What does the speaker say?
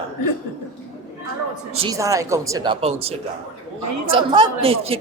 ရည်းစားအကုန်ချစ်တာပုံချစ်တာကျမနဲ့ဖြစ်။